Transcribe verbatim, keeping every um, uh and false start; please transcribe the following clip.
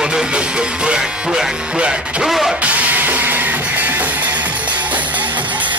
In the back, back, back. Come on!